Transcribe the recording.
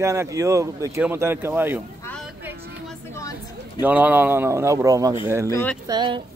Gana que yo me quiero montar el caballo. Ah, okay. She wants to go on. No, no, no, no, no, una broma, Leslie. ¿Cómo estás?